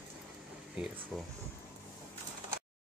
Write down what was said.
Beautiful.